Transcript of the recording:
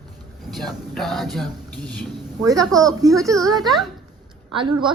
ঝাপটা ঝাপটি। ওই দেখো কি হয়েছে দাদা, এটা আলুর।